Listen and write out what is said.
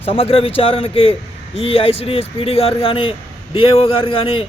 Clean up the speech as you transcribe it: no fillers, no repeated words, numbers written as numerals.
సమగ్ర విచారణకి ఈ ఐసిడిఎస్ పీడీ గారు కానీ, డిఏఓ గారు కానీ.